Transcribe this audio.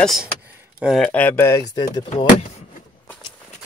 Airbags did deploy.